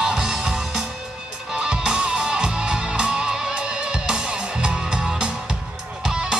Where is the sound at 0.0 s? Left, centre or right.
Centre.